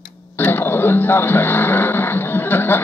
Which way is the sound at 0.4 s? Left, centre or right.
Left.